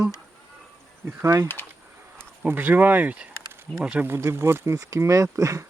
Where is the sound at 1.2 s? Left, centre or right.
Right.